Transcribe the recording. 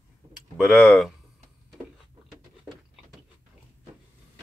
But.